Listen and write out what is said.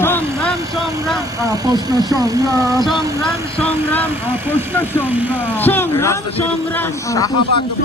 সংগ্রাম সংগ্রাম। আপোষ না সংগ্রাম। সংগ্রাম সংগ্রাম। আপোষ না সংগ্রাম। সংগ্রাম সংগ্রাম। শাহবাগ।